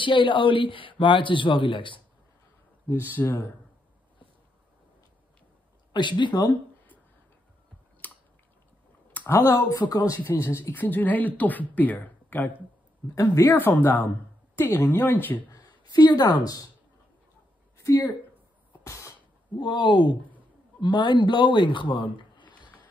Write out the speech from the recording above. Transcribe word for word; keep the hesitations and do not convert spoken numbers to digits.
Olie, maar het is wel relaxed. Dus uh, alsjeblieft man. Hallo vakantie Vincent, ik vind u een hele toffe peer. Kijk, en weer vandaan. Tering Jantje. Vier Daans. Vier. Pff, wow. Mind-blowing gewoon.